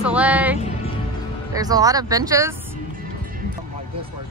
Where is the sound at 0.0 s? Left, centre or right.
Centre.